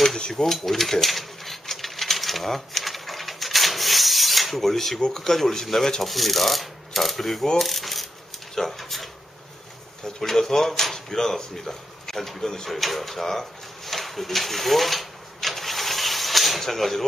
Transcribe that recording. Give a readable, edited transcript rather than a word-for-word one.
주시고 올리세요. 자, 쭉 올리시고 끝까지 올리신 다음에 접습니다. 자, 그리고 자, 다시 돌려서 밀어 넣습니다. 잘 밀어 넣으셔야 돼요. 자, 넣으시고 마찬가지로.